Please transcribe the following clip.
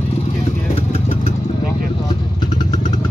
Peki.